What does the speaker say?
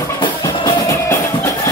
(no speech)